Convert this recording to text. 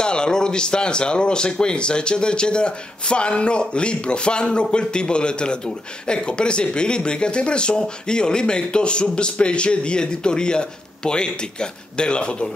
La loro distanza, la loro sequenza, eccetera, eccetera, fanno libro, fanno quel tipo di letteratura. Ecco, per esempio, i libri di Cartier-Bresson io li metto subspecie di editoria poetica della fotografia.